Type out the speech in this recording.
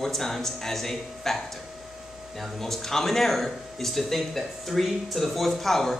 Times as a factor. Now, the most common error is to think that 3 to the fourth power